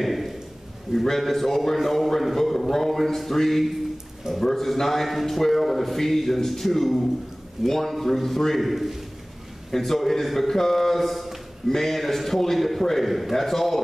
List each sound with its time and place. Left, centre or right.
0.0 s a man's voice: centre
0.9 s a man's voice: centre
1.2 s a man's voice: centre
8.5 s a man's voice: centre
9.7 s a man's voice: centre